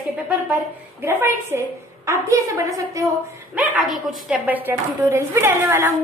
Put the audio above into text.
के पेपर पर ग्रेफाइट से। आप भी ऐसे बना सकते हो। मैं आगे कुछ step by step tutorials भी डालने वाला हूँ।